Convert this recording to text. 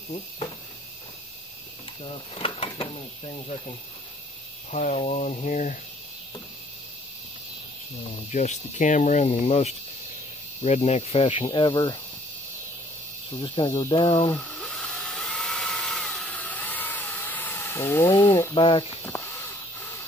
Whoop. Stuff. So many things I can pile on here. So adjust the camera in the most redneck fashion ever. So we're just going to go down, lean it back.